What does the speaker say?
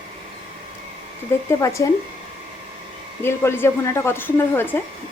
তো দেখতে পাচ্ছেন গিল কলিজা ভুনাটা কত সুন্দর হয়েছে।